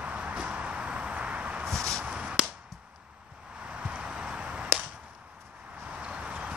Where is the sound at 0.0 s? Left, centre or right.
Right.